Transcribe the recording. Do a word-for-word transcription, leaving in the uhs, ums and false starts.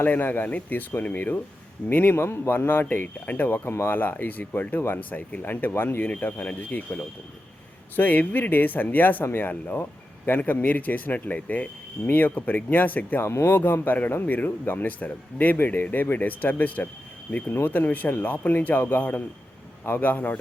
మాలైనా కానీ తీసుకొని మీరు minimum one not eight అంటే ఒక మాల is equal to one cycle, అంటే one unit of ఎనర్జీకి ఈక్వల్ అవుతుంది. So every day సంధ్యా సమయాల్లో కనుక మీరు చేసినట్లయితే మీ యొక్క ప్రజ్ఞాశక్తి అమోఘం పెరగడం మీరు గమనిస్తారు. Day by day, day by day, step by step మీకు నూతన విషయాలు లోపల నుంచి అవగాహన అవగాహన అవడం.